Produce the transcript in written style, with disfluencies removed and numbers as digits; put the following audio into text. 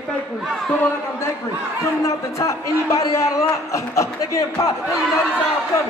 Fakery, doing like I'm daiquiri. Coming out the top, anybody out of line, they getting popped. They you notice how I'm coming.